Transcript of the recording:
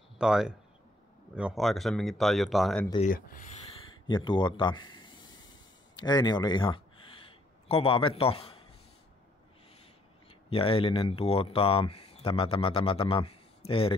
Tai jo aikaisemminkin tai jotain, en tiedä. Ja Eini oli ihan kova veto. Ja eilinen tämä Eerik.